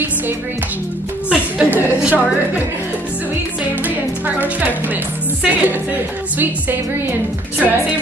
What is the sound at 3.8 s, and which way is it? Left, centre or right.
A woman's voice, right.